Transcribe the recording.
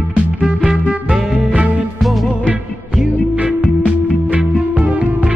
Meant for you.